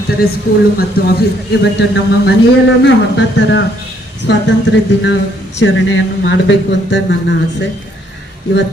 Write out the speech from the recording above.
School ಮತ್ತು ಆಫೀಸಲ್ಲಿ, but ನಮ್ಮ ಮನೆಯಲ್ಲೂ ಹಬ್ಬ ಥರ ಸ್ವಾತಂತ್ರ್ಯ ದಿನಾಚರಣೆಯನ್ನು ಮಾಡಬೇಕು ಅಂತ ನನ್ನ ಆಸೆ ಇವತ್ತು.